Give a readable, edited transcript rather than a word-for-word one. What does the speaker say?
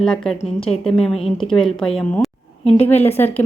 అక్కడి నుంచి అయితే మేము ఇంటికి వెళ్ళిపోయాము. ఇంటికి వెళ్ళేసరికి.